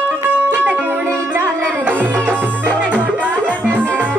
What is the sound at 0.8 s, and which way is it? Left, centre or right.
Music, right.